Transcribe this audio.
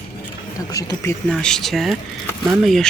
Także to 15. Mamy jeszcze